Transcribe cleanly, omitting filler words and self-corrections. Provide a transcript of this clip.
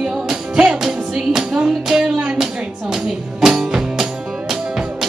York, tell Tennessee, come to Carolina, drinks on me.